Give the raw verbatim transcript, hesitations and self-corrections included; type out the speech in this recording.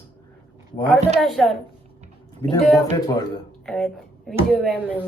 Var. Arkadaşlar Bir de Video- gofret vardı. Evet, video beğenmeyi.